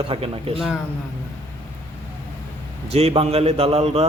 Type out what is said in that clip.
থাকে না ক্যাশ? না না না। যেই বাঙালি দালালরা।